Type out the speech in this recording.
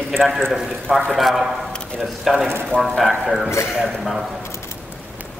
Connector that we just talked about in a stunning form factor, which has a mounting.